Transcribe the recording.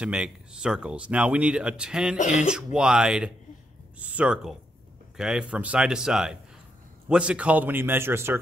To make circles. Now we need a 10-inch wide circle, okay, from side to side. What's it called when you measure a circle?